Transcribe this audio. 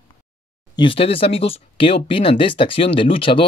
¿Y ustedes, amigos, qué opinan de esta acción del luchador?